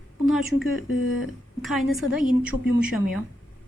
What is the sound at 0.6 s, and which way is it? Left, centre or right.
Speech, left.